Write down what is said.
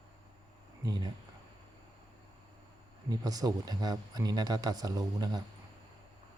นี่นะ นี่พระสูตรนะครับ อันนี้น่าจะตรัสรู้นะครับ